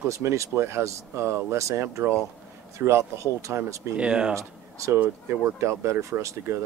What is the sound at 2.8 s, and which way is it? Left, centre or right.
Speech, right.